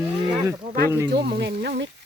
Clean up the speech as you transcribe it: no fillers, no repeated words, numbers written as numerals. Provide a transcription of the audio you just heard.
ว่านกับพ่อบ้านที่จุ่มหมองนี่น้องมิก